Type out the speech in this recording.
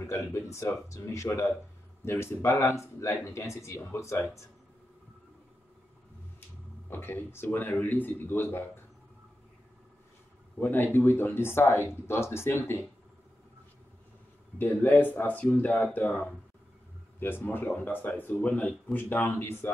Recalibrate itself to make sure that there is a balanced light intensity on both sides. Okay, so when I release it, it goes back. When I do it on this side, it does the same thing. Then let's assume that there's much light on that side. So when I push down this